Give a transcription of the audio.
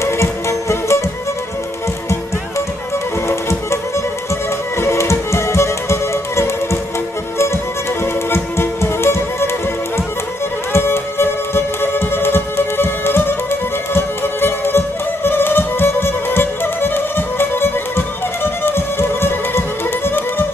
(no speech)